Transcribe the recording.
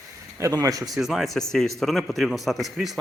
Я думаю, що всі знають, з цієї сторони потрібно встати з крісла.